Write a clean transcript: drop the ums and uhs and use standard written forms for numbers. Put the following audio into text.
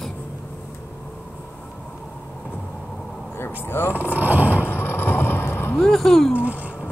There we go. Woohoo!